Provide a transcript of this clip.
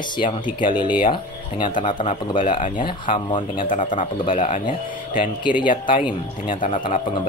Yang di Galilea dengan tanah-tanah penggembalaannya, Hamon dengan tanah-tanah penggembalaannya, dan Kiryataim dengan tanah-tanah